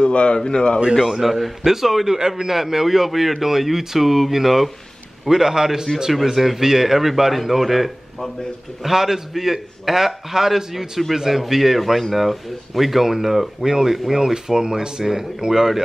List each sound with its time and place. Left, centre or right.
0.0 s speech: left
1.2 s a man's voice: centre